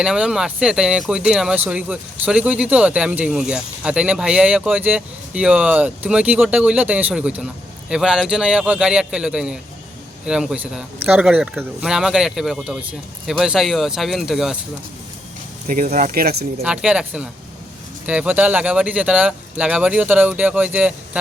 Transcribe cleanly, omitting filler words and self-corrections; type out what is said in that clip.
আমার যখন মারছে, তাই কই দিন আমার সরি সরি কই দিত, তাই আমি যাইমু গিয়া। আর তাই না ভাইয়া আইয়া কয় যে ইয় তুমি কি করতে কইলো, তাই সরি কইতো না। এরপর আরেকজন আইয়া কয় গাড়ি আটকাইলো, তাই এরকম কইছে তারা। কার গাড়ি আটকে যাবে? মানে আমার গাড়ি আটকাইবার কথা কইছে। এরপর চাবিও নিতে গিয়ে আসলো। থেকে তারা আটকে রাখছে নাকি? আটকায় রাখছে না। তো এরপর তারা লাগাবাড়ি যে তারা লাগাবাড়িও তারা উঠে কয় যে।